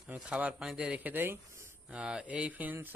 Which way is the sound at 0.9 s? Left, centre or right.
Right.